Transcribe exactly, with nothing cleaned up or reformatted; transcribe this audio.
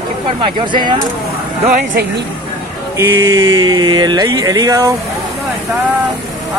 Aquí por mayor sea dos en seis mil. ¿Y el, el hígado? Está.